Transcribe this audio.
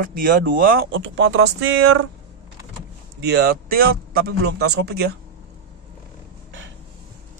Dia dua. Untuk pengaturan setir dia tilt tapi belum teleskopik ya.